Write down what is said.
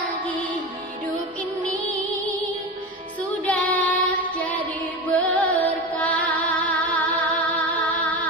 Lagi hidup ini sudah jadi berkat.